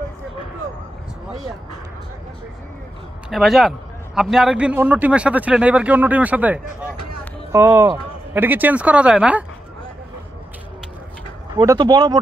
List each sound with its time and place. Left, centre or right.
3.3 s a man's voice: centre
11.5 s speech: centre